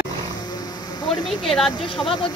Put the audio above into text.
কর্মীকে রাজ্য সভাপতি।